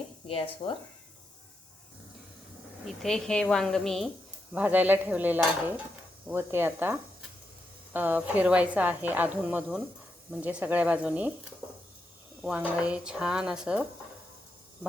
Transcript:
गॅसवर. इथे हे वांग मी भाजायला ठेवलेलं आहे व ते आता फिरवायचं आहे अधूनमधून, म्हणजे सगळ्या बाजूनी वांग हे छान असं.